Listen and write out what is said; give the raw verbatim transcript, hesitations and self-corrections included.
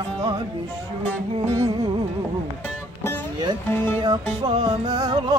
بالشهود زيتي أقصى ما.